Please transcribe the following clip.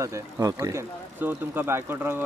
ते. ओके, सो तुमकां बॅकवॉटर.